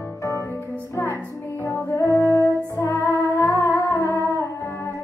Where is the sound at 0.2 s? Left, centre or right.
Left.